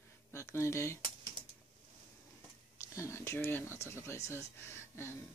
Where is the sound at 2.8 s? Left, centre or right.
Left.